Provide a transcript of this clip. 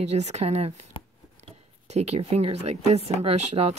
You just kind of take your fingers like this and brush it all.